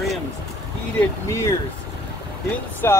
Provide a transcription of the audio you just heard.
Rims, heated mirrors. Inside.